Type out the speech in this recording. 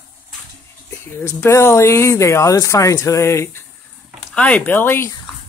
Here's Billy. They all just fine today. Hi, Billy.